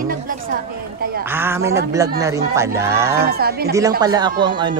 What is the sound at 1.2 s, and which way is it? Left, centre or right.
Speech, centre.